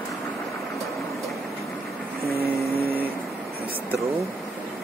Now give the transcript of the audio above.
Ini Astro.